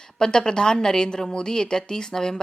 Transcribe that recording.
पंतप्रधान नरेंद्र मोदी येत्या 30 नोव्हेंबर.